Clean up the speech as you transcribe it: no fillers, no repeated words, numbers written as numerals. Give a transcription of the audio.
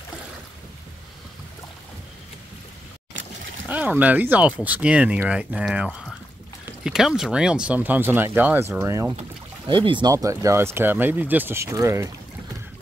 I don't know. He's awful skinny right now. He comes around sometimes when that guy's around. Maybe he's not that guy's cat. Maybe he's just a stray.